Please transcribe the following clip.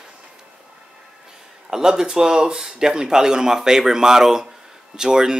I love the 12s. Definitely probably one of my favorite model Jordans.